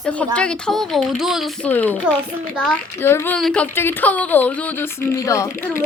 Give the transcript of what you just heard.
야, 갑자기 타워가 어두워졌어요. 저 왔습니다. 여러분, 갑자기 타워가 어두워졌습니다. 댓글은.